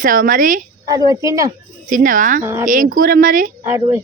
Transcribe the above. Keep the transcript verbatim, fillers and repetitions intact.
మరి? అరవై తిన్నా. తిన్నావా? ఏం కూర మరి? అరవై.